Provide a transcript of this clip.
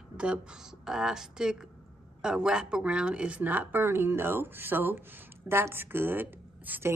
The plastic wraparound is not burning though, so that's good. Stay.